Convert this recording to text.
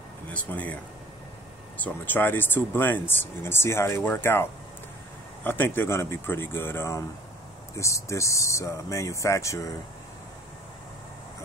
And this one here. So I'm gonna try these two blends. You're gonna see how they work out. I think they're gonna be pretty good. This manufacturer,